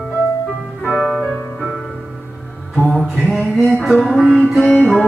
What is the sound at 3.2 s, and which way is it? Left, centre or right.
Music, centre.